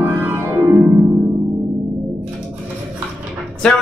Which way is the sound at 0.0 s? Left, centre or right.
Right.